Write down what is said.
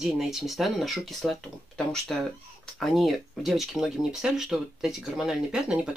День на эти места наношу кислоту, потому что они, девочки многие мне писали, что вот эти гормональные пятна, они потом